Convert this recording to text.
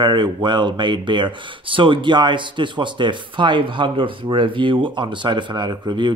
Very well made beer. So guys, this was the 500th review on the Cider Fanatic Review.